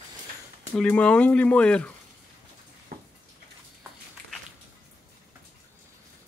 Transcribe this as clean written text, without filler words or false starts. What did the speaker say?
O limão e o limoeiro.